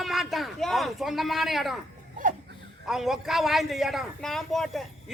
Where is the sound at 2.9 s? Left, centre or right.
Centre.